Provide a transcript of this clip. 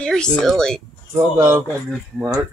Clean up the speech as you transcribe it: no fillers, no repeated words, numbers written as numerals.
You're silly. Shut up, you're smart.